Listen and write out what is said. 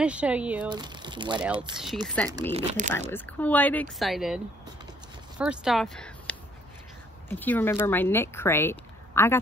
To show you what else she sent me because I was quite excited. First off, if you remember my KnitCrate, I got